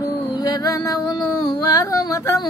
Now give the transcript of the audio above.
ఎర్రనవును వారు మతము.